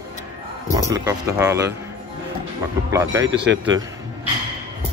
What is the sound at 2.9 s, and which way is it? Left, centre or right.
Speech, centre.